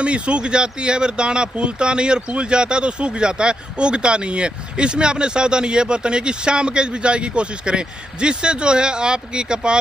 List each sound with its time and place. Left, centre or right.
0.0 s speech: right